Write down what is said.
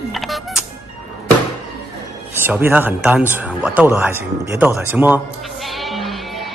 小 B 他很单纯，我逗逗还行，你别逗他，行不？